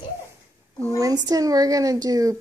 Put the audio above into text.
Winston, we're going to do